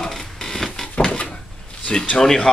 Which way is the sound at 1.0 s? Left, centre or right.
Left.